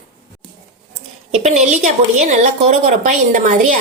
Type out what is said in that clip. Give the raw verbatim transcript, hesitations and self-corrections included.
இப்போ நெல்லிக்காய் பொடியை நல்லா கொர கொரப்பாக இந்த மாதிரி.